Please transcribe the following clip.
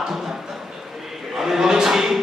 থাকতে হবে। আমি বলেছি।